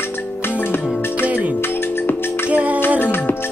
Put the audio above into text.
Damn, get him. Get him.